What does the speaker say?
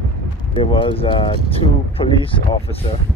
There was two police officers.